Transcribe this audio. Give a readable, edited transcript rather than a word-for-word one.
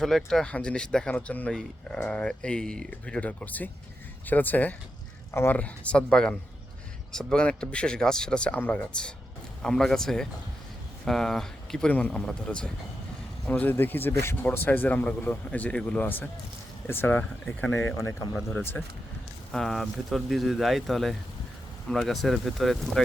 আসলে একটা জিনিস দেখানোর জন্যই এই ভিডিওটা করছি। সেটা হচ্ছে আমার ছাদ বাগান। ছাদ বাগান একটা বিশেষ গাছ, সেটা হচ্ছে আমড়া গাছ। আমড়া গাছে কী পরিমাণ আমড়া ধরেছে আমরা যদি দেখি যে বেশ বড় সাইজের আমড়াগুলো, এই যে এগুলো আছে। এছাড়া এখানে অনেক আমড়া ধরেছে। ভেতর দিয়ে যদি যাই তাহলে আমড়া গাছের ভেতরে থোকায়।